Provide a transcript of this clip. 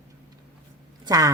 자,